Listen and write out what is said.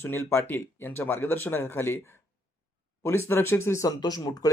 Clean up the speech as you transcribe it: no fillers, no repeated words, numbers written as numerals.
सुनील पाटील यांच्या मार्गदर्शनाखाली पोलीस निरीक्षक श्री संतोष मुटकळे.